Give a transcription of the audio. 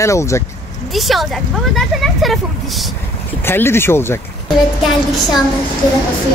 Tel olacak. Diş olacak. Baba zaten her tarafım diş. Telli diş olacak. Evet, geldik şu anda. Basıyor.